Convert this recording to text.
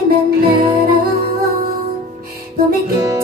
만나러 봄의 끝.